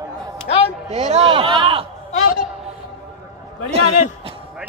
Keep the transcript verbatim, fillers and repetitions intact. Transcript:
तेरह। बढ़िया।